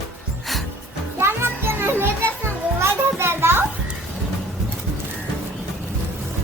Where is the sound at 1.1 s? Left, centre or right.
Right.